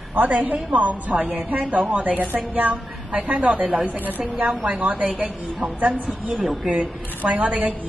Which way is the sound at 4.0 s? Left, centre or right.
Right.